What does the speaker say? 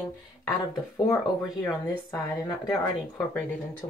Out of the four over here on this side, and they're already incorporated into